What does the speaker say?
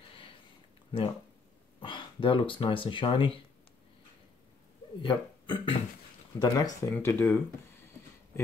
Now that looks nice and shiny. Yep. The next thing to do